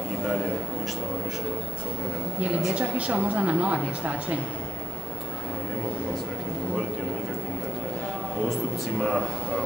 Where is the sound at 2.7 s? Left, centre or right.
Right.